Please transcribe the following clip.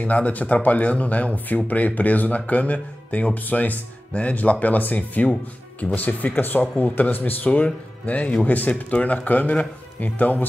Nada te atrapalhando, né? Um fio preso na câmera. Tem opções, né, de lapela sem fio, que você fica só com o transmissor, né, e o receptor na câmera. Então